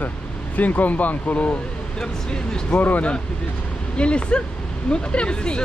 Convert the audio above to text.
Fiind bancul lui Voronin. Ele sunt? Nu că trebuie să fie.